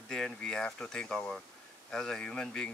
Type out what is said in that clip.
The end, we have to think our, as a human being.